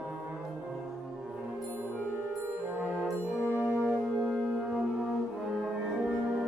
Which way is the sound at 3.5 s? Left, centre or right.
Right.